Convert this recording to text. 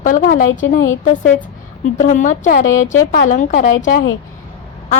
चप्पल घालायची नाही, तसेच ब्रह्मचर्याचे पालन करायचे आहे.